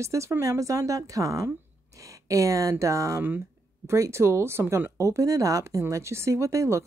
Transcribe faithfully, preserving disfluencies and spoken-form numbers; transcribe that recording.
This from Amazon dot com, and um, great tools. So I'm gonna open it up and let you see what they look